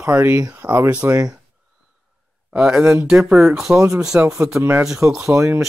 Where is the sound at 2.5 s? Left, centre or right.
Centre.